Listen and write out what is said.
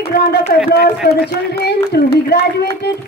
Round of applause for the children to be graduated.